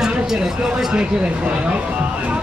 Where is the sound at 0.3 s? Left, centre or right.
Centre.